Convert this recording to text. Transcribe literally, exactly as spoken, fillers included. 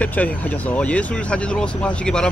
캡처하셔서 예술 사진으로 승화하시기 바랍니다.